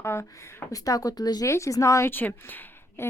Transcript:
А ось так от лежить, знаючи.